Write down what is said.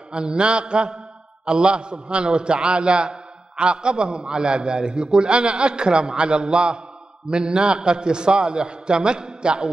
الناقة، الله سبحانه وتعالى عاقبهم على ذلك، يقول: أنا أكرم على الله من ناقة صالح تمتعوا.